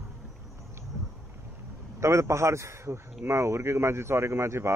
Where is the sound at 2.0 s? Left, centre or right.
Right.